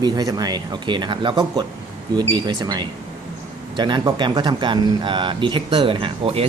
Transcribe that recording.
To HDMI โอเคนะครับ แล้วก็กด USB to HDMI จากนั้นโปรแกรมก็ทำการ detector นะฮะ OS.